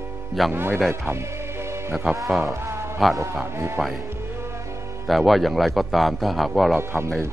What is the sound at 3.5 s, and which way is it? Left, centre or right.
Speech, right.